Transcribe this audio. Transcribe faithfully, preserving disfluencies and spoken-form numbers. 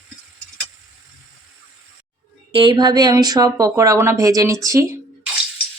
এইভাবে আমি সব পকোড়াগুলো ভেজে নিচ্ছি।